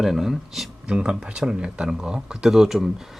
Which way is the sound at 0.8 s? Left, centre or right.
Centre.